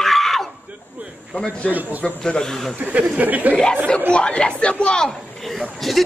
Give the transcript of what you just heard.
Comment tu gères le prophète pour faire ta délivrance? Laissez-moi, laissez-moi. Je dis.